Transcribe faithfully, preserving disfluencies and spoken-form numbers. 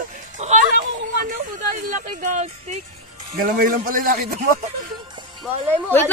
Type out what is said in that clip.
Akala ko kung ano ko dahil laki gastik. Galamay lang pala yung nakita mo. Malay mo, Wait.